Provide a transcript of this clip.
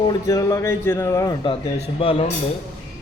ക്വാളിറ്റിയിലുള്ള കൈച്ചെയിനുകളാണ് കേട്ടോ. അത്യാവശ്യം ബലമുണ്ട്.